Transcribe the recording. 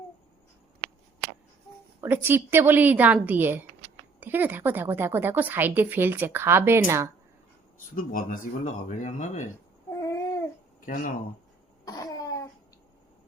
ওটা চিপতে বলি দাঁত দিয়ে। ঠিক আছে, দেখো দেখো দেখো দেখো, সাইডে ফেলছে, খাবে না। শুধু বদমাশি করলে হবে রে হবে কেন?